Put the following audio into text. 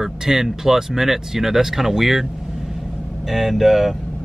10 plus minutes. You know, that's kind of weird. And